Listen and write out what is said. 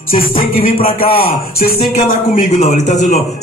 Vocês têm que vir para cá, vocês têm que andar comigo. Não, ele está dizendo,